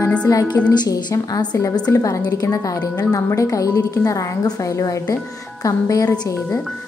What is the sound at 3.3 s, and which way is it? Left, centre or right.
A woman's voice, left.